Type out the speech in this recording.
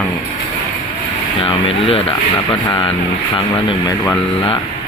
ยาเม็ดเลือดอะรับประทานครั้งละ1 เม็ดวันละ